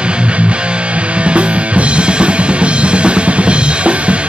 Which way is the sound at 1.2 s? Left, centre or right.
Right.